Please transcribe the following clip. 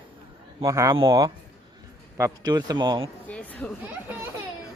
มาหาหมอ ปรับจูนสมอง เจสู